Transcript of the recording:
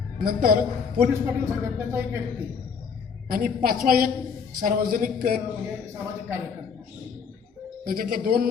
नंतर पोलीस पाटील संघटनेचा एक व्यक्ती आणि पाचवा एक सार्वजनिक म्हणजे सामाजिक कार्यकर्ता. त्याच्यातले दोन.